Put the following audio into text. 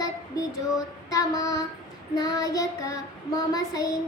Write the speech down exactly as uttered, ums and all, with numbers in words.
द्विजोत्तमा नायक मम सैन्य।